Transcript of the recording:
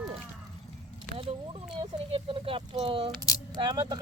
அது ஊடு யோசனை கேட்டனுக்கு அப்போ ராமத்த.